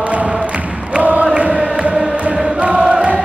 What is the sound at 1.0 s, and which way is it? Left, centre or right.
Chant, right.